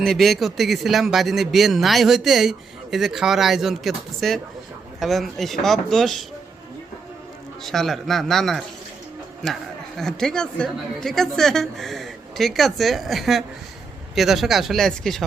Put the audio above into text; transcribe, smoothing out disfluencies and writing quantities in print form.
বিয়ে করতে গেছিলাম, বাড়িতে বিয়ে নাই হইতেই এই যে খাওয়ার আয়োজন করতেছে, এবং এই সব দোষ শালার না নানার না। ঠিক আছে, ঠিক আছে, ঠিক আছে। প্রিয় দর্শক, আসলে আজকে সব।